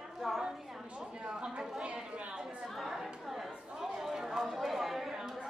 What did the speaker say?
Dark. No, I can't. Around. Oh,